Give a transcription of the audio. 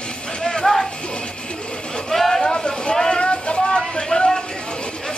Right up and line up. Come on, stick with it.